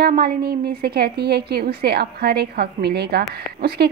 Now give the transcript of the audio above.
मालिनी इमली से कहती है कि उसे अब हर एक हक मिलेगा। उसके।